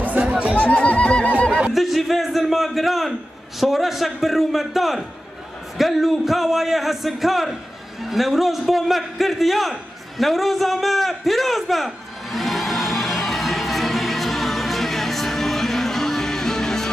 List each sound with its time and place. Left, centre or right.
0.0 s chatter: right
0.8 s neigh: left
1.7 s a man's voice: centre
8.0 s a sound: centre